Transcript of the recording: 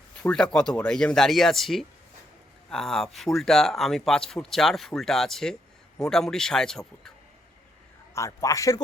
ফুলটা কত বড়, এই যে আমি দাঁড়িয়ে আছি, ফুলটা আমি 5 ফুট 4, ফুলটা আছে মোটামুটি 6.5 ফুট। আর পাশের।